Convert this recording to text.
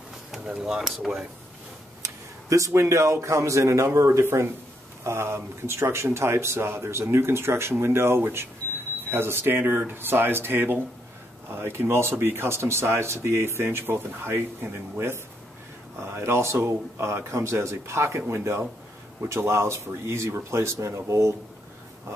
And then locks away. This window comes in a number of different construction types. There's a new construction window which has a standard size table. It can also be custom sized to the eighth inch, both in height and in width. It also comes as a pocket window, which allows for easy replacement of old